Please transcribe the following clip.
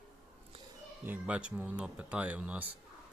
Як бачимо, воно питає у нас.